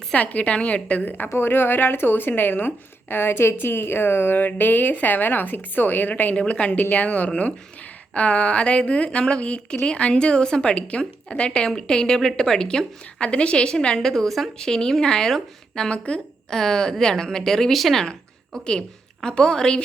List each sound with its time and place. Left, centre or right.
0.1 s a woman's voice: left
1.3 s speech: left
4.4 s a woman's voice: left
6.3 s a woman's voice: left
6.9 s a woman's voice: left; by 14.1 s centre
14.1 s a woman's voice: centre
14.6 s speech: centre
16.6 s speech: centre
18.6 s a woman's voice: centre